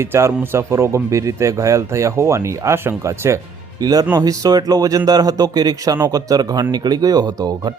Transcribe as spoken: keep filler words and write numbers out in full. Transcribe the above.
ચાર મુસાફરો ગંભીર રીતે ઘાયલ થયા હોવાની આશંકા છે. પિલરનો હિસ્સો એટલો વજનદાર હતો કે રિક્ષાનો કચ્ચર ઘાણ નીકળી ગયો હતો. ઘટના.